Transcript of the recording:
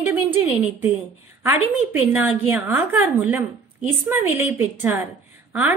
வேண்டுமென்று நினைத்து அடிமை பெண்ணாகிய ஆகார் மூலம் இஸ்மவேலை பெற்றார்.